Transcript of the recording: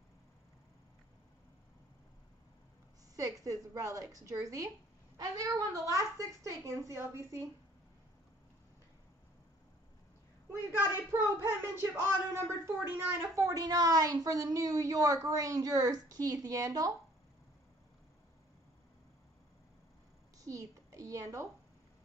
Six is Relics jersey. And they were one of the last six taken, CLVC. We've got a Pro Penmanship auto numbered 49 of 49 for the New York Rangers, Keith Yandle. Keith Yandle.